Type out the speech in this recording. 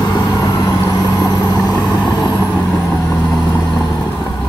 (no speech)